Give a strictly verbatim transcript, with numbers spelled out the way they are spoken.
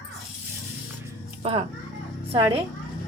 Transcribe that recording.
पहा, साडे.